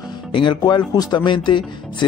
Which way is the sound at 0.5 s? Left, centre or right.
Left.